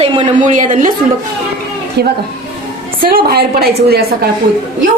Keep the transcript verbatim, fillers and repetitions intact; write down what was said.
म्हण मुळी आता लसूण बघ, हे बघा, सगळं बाहेर पडायचं उद्या सकाळ पोत.